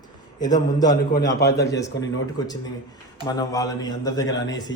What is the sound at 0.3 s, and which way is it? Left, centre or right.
Speech, centre.